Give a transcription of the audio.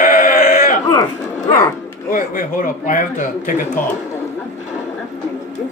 Wait, wait, hold up. I have to take a call.